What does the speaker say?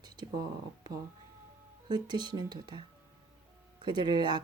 뒤집어 엎어 흩으시는도다. 그들을.